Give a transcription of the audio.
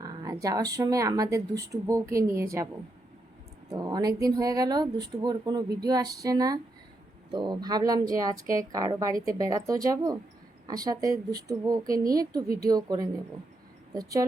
আর যাওয়ার সময় আমাদের দুষ্টু বউকে নিয়ে যাব। তো অনেক দিন হয়ে গেল দুষ্টু বউর কোনো ভিডিও আসছে না, তো ভাবলাম যে আজকে কারো বাড়িতে বেড়াতেও যাব আর সাথে দুষ্টু বউকে নিয়ে একটু ভিডিও করে নেব। তো চলো।